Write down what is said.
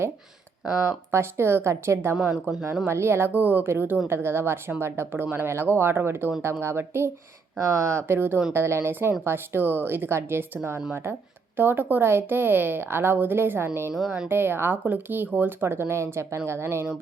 First cut చేద్దాము అనుకుంటున్నాను. మళ్ళీ ఎలాగో పెరుగుతూ ఉంటుంది కదా వర్షం పడ్డప్పుడు, మనం ఎలాగో వాటర్ పెడుతూ ఉంటాం కాబట్టి పెరుగుతూ ఉంటుందిలే అనేసి నేను ఫస్ట్ ఇది కట్ చేస్తున్నాను అనమాట. తోటకూర అయితే అలా వదిలేసాను నేను. అంటే ఆకులకి హోల్స్ పడుతున్నాయని చెప్పాను కదా నేను.